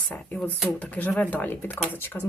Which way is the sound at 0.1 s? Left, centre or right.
Left.